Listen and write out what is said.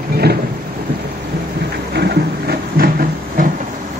(no speech)